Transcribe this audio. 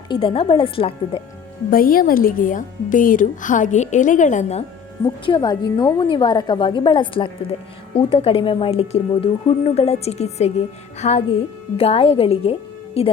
ಇದನ್ನು ಬಳಸಲಾಗ್ತದೆ. ಬಯ್ಯ ಮಲ್ಲಿಗೆಯ ಬೇರು ಹಾಗೆ ಎಲೆಗಳನ್ನು ಮುಖ್ಯವಾಗಿ ನೋವು ನಿವಾರಕವಾಗಿ ಬಳಸಲಾಗ್ತದೆ. ಊತ ಕಡಿಮೆ ಮಾಡಲಿಕ್ಕಿರ್ಬೋದು, ಹುಣ್ಣುಗಳ ಚಿಕಿತ್ಸೆಗೆ ಹಾಗೆ ಗಾಯಗಳಿಗೆ. ಇದನ್ನು.